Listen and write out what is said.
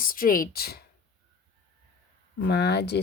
Magistrate.